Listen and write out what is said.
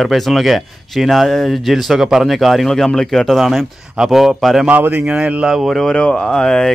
ചെയർപേഴ്സണിലൊക്കെ ഷീന ജിൽസൊക്കെ പറഞ്ഞ കാര്യങ്ങളൊക്കെ നമ്മൾ കേട്ടതാണ്. അപ്പോൾ പരമാവധി ഇങ്ങനെയുള്ള ഓരോരോ